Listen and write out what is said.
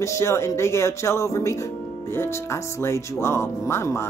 Meshell Ndegeocello over me? Bitch, I slayed you all. My.